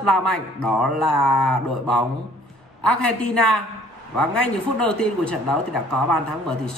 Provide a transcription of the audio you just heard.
Là mạnh, đó là đội bóng Argentina. Và ngay những phút đầu tiên của trận đấu thì đã có bàn thắng mở tỷ số.